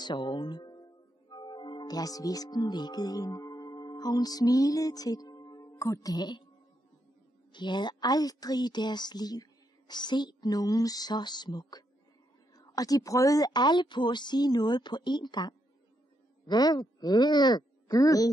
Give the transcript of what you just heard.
Sovende. Deres hvisken vækkede hende, og hun smilede til dem. Goddag. De havde aldrig i deres liv set nogen så smuk. Og de prøvede alle på at sige noget på én gang. Hvad hedder du?